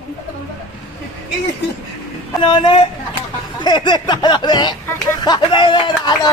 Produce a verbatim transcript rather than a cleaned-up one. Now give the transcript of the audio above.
Ano ne? Ano ne? Ano ne? Ano?